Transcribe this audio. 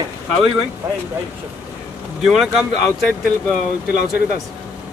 How are you going? Do you want to come outside till outside with us?